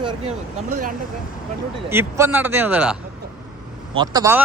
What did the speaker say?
നമ്മൾ കണ്ടോട്ടില്ലേ? ഇപ്പം നടത്തിയതാ മൊത്തം ബാബ.